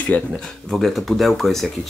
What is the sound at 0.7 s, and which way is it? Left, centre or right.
Speech, centre.